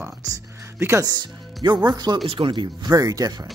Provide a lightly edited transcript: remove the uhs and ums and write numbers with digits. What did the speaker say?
Because your workflow is going to be very different.